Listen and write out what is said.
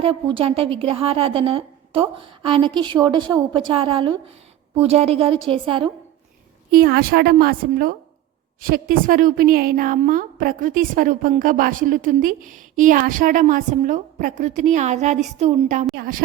పూజ అంటే విగ్రహారాధనతో ఆయనకి షోడశ ఉపచారాలు పూజారి గారు చేశారు. ఈ ఆషాఢ మాసంలో శక్తి స్వరూపిణి అయిన అమ్మ ప్రకృతి స్వరూపంగా భాషిల్లుతుంది. ఈ ఆషాఢ మాసంలో ప్రకృతిని ఆరాధిస్తూ ఉంటాం.